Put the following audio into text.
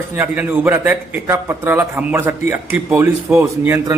या ठिकाणी उभे राहत आहेत. एका पत्राला थांबवण्यासाठी अख्खी पोलीस फोर्स नियंत्रण.